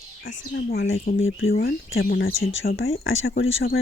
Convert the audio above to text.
আসসালামু আলাইকুম এভরিওয়ান, কেমন আছেন সবাই? আশা করি সবাই।